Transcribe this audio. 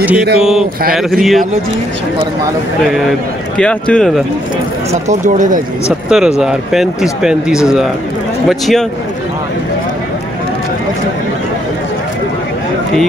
ठीक हो? खैर खैरियत? जी, शुक्र मालिक। ते क्या आखदे हो इन्हां दा? 70 जोड़े दा जी। 70,000, 35-35 हज़ार। बच्चियां? ठीक।